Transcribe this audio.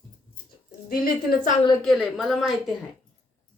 दिली तिनं, चांगलं केलंय, मला माहिती आहे.